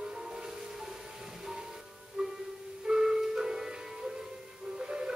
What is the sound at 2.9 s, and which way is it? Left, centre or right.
Music, centre.